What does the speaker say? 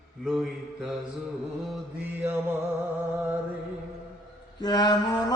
লইতা যদি আমারে। কেমন।